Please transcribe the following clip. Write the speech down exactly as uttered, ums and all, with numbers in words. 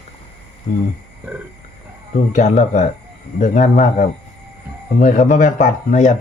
อืม ลุงจันทร์แล้วก็เดินงานมากกับ เมื่อกับมาแบ่งปันนะญาติ